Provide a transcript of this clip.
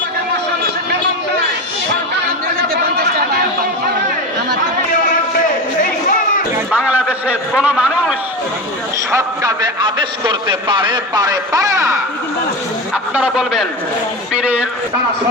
বাংলাদেশে কোন মানুষ সৎ কাজে আদেশ করতে পারে পারে পারে না। আপনারা বলবেন পীরের।